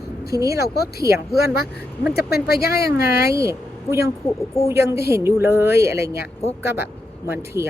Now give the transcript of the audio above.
ทีนี้เราก็เถียงเพื่อนว่า มันจะเป็นไปได้ยังไง กูยังเห็นอยู่เลยอะไรเงี้ยก็แบบเหมือนเถียง